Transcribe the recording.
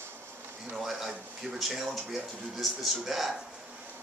You know, I give a challenge, we have to do this, this, or that.